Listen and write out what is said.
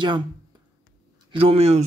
Romeo.